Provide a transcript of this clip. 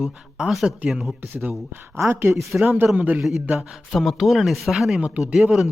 ಆಸಕ್ತಿಯನ್ನು ಹುಟ್ಟಿಸಿದವು. ಆಕೆ ಇಸ್ಲಾಂ ಧರ್ಮದಲ್ಲಿ ಇದ್ದ ಸಮತೋಲನೆ, ಸಹನೆ ಮತ್ತು ದೇವರೊಂದಿಗೆ.